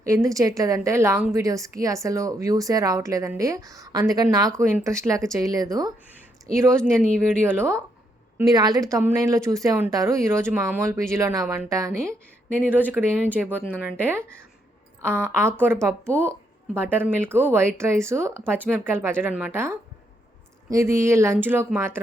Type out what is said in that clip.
ఎందుకు చేయట్లేదంటే లాంగ్ వీడియోస్కి అసలు వ్యూసే రావట్లేదండి. అందుకని నాకు ఇంట్రెస్ట్ లేక చేయలేదు. ఈరోజు నేను ఈ వీడియోలో మీరు ఆల్రెడీ థంబ్నెయిల్లో చూసే ఉంటారు ఈరోజు మామూలు పీజీలో నా వంట అని. నేను ఈరోజు ఇక్కడ ఏమేమి చేయబోతున్నానంటే ఆకుకూర పప్పు, butter milk, white rice, పచ్చిమిరపకాయల పచ్చడి అనమాట. ఇది లంచ్లోకి మాత్రమే.